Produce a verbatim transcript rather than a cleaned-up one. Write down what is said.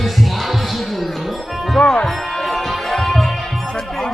Sir এসে বলল।